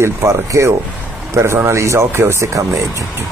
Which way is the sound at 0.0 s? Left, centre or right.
Right.